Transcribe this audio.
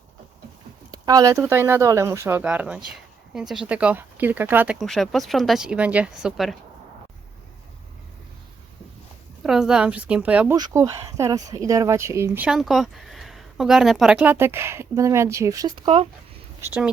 Ale tutaj na dole muszę ogarnąć. Więc jeszcze tylko kilka klatek muszę posprzątać i będzie super. Rozdałam wszystkim po jabłuszku. Teraz idę rwać im sianko. Ogarnę parę klatek. Będę miała dzisiaj wszystko. Jeszcze mi